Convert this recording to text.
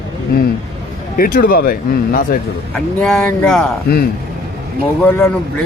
ఇటు చూడు బాబాయ్, నా సైడ్ చూడు. అన్యాయంగా మొగోళ్ళను.